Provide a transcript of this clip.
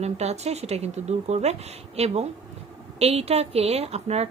আছে সেটা কিন্তু দূর করবে। এবং এইটাকে আপনারা